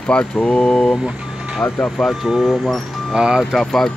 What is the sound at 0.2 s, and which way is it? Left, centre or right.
Speech, left.